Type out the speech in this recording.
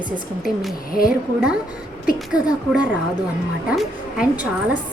వేసేసుకుంటే మీ హెయిర్ కూడా తిక్కగా కూడా రాదు అనమాట. అండ్ చాలా.